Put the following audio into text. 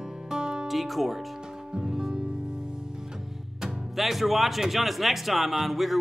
D chord. Thanks for watching. Join us next time on Wigger